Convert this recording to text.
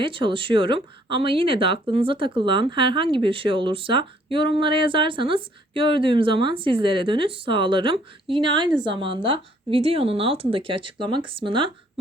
Çalışıyorum. Ama yine de aklınıza takılan herhangi bir şey olursa yorumlara yazarsanız gördüğüm zaman sizlere dönüş sağlarım. Yine aynı zamanda videonun altındaki açıklama kısmına